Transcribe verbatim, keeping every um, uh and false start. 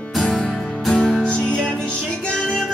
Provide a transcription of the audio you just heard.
She had me shaking in